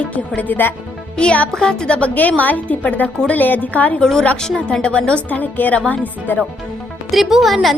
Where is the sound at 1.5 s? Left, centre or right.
Centre.